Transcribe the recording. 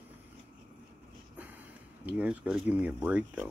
You guys got to give me a break, though.